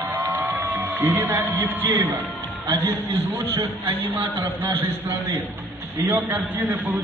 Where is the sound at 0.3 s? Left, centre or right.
Right.